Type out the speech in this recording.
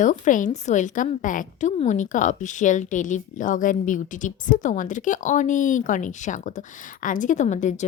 Hello friends, welcome back to Monika official daily vlog and beauty টিপসে তোমাদেরকে অনেক অনেক স্বাগত। আজকে তোমাদের জন্য